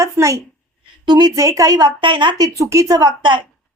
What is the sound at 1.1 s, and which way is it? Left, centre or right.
A woman's voice, right.